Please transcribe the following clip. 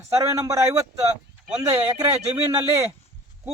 Survey number 51 ಎಕರೆ ಜಮೀನಿನಲ್ಲಿ.